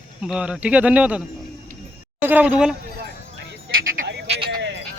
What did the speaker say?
बरं, ठीक आहे, धन्यवाद दादा. करा दोघाला.